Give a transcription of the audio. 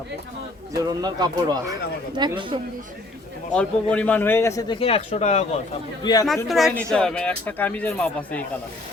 যে রন্নার কাপড়ও আছে। 100। অল্প পরিমাণ হয়ে গেছে দেখে 100 টাকা গজ। দুই একজন মাত্র করে নিতে 100। পারবেন। একটা কামিজের মাপ আছে এই কালার।